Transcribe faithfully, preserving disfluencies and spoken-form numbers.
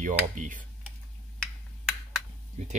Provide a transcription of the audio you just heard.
Your beef. You take.